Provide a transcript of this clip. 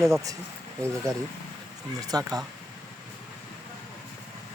যাচ্ছি, এই যে গাড়ি সামনের চাকা।